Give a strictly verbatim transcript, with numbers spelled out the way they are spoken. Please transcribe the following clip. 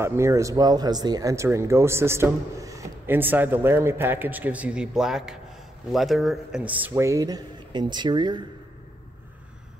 Mirror as well has the enter and go system. Inside, the Laramie package gives you the black leather and suede interior.